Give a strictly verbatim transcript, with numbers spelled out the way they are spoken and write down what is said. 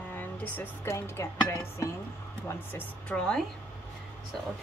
And this is going to get resin once it's dry. So.